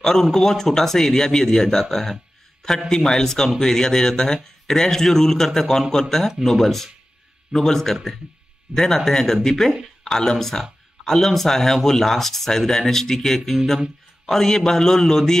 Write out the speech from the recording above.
और उनको बहुत छोटा सा एरिया भी दिया जाता है, 30 माइल्स का उनको एरिया दिया जाता है। रेस्ट जो रूल करता है कौन करता है? नोबल्स, नोबल्स करते हैं। Then आते हैं गद्दी पे आलम शाह। आलम शाह है वो लास्ट सैयद डायनेस्टी के किंगडम, और ये बहलोल लोदी।